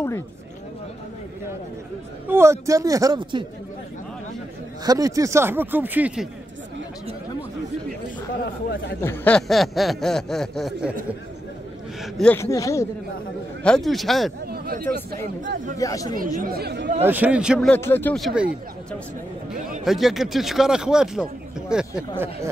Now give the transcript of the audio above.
وليد وانت اللي هربتي، خليتي صاحبك ومشيتي. ياك بخير. هادو شحال؟ 73 يا 20 جملة. 20 جملة 73. هي قلت شكر اخوات له.